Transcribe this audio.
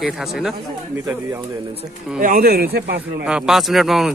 केही थाहा छैन। मिता दिदी आउँदै हुनुहुन्छ। ए आउँदै हुनुहुन्छ, 5 मिनटमा। 5 मिनटमा आउनुहुन्छ।